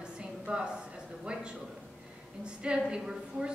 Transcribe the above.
The same bus as the white children. Instead, they were forced